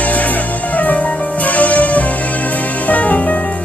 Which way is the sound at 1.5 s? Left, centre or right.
Left.